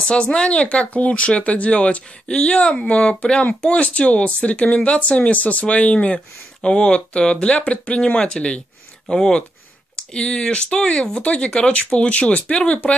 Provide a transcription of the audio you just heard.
Сознание, как лучше это делать. И я прям постил с рекомендациями со своими, вот, для предпринимателей. Вот. И что в итоге, короче, получилось? Первый проект.